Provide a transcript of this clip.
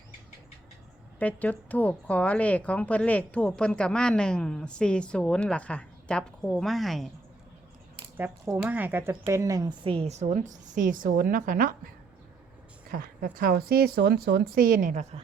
ไปจุดธูปขอเลขของเพิ่น เลขธูปเพิ่นก็มา 140 ล่ะค่ะ จับคู่มาให้ จับคู่มาให้ก็จะเป็น 140 40 เนาะค่ะเนาะ ค่ะ ก็เข้า 4004 นี่แหละค่ะ